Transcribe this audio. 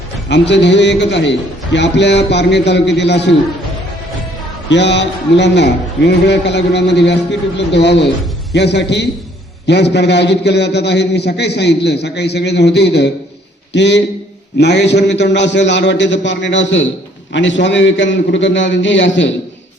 आमचं ध्येय एकच आहे की आपल्या पारनेर तालुक्यातील असू या मुलांना वेगवेगळ्या कलागुणांमध्ये व्यासपीठ उपलब्ध व्हावं यासाठी या स्पर्धा आयोजित केल्या जातात आहेत. मी सकाळी सांगितलं, सकाळी सगळेजण होते इथं, की नागेश्वर मित्रमंडळ असेल, आडवाटेचं पारनेर असेल आणि स्वामी विवेकानंद कृतज्ञता निधी असेल.